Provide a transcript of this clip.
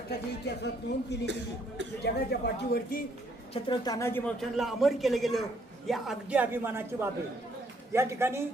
महाराष्ट्राच्या इतिहासात नोंद केली गेली. जगाच्या पाठीवरती छत्रपती तानाजी मालुसरेंना अमर केलं गेलं, या अगदी अभिमानाची बाब आहे. या ठिकाणी.